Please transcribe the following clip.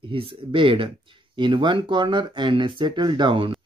his bed in one corner and settled down.